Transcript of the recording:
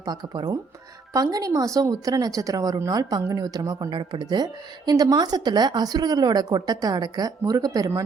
பார்க்க போகிறோம். பங்குனி மாதம் உத்தர நட்சத்திரம் வரும் நாள் பங்குனி உத்திரமாக கொண்டாடப்படுது. இந்த மாதத்தில் அசுரர்களோட கொட்டத்தை அடக்க முருகப்பெருமான்